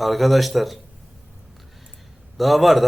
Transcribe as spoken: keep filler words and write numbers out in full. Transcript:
Arkadaşlar. Daha var da.